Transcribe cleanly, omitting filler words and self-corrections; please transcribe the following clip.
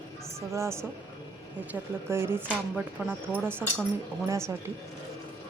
सगळं असं याच्यातलं कैरीचा आंबटपणा थोडासा कमी होण्यासाठी.